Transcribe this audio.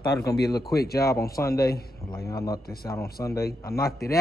Thought it was gonna be a little quick job on Sunday. I was like, I knocked this out on Sunday. I knocked it